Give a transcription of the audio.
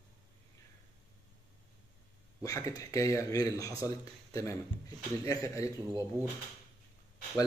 وحكت حكاية غير اللي حصلت تماما. من الآخر قالت له الوابور.